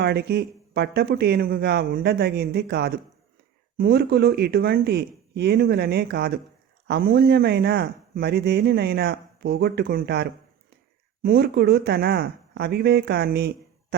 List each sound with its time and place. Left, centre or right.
0.0 s a man's voice: right